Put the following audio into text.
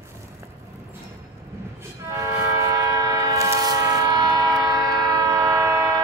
(no speech)